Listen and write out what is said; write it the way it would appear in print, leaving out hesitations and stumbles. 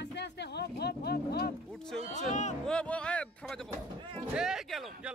আস্তে আস্তে, hop, hop, hop, hop. উঠছে, উঠছে। ও, ও, এ, থামা দেখো। এ, গেল, গেল।